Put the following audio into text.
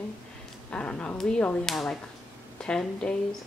I don't know. We only had like 10 days.